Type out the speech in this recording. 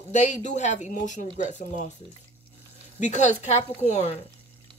They do have emotional regrets and losses. Because Capricorn,